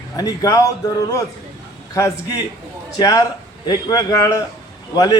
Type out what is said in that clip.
आणि गाव दररोज खाजगी 4 एक्वागार्डवाले.